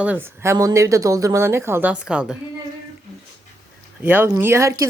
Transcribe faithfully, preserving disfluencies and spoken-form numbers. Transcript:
Alırız. Hem onun evi de doldurmana ne kaldı, az kaldı. Yine veririm. Ya niye herkes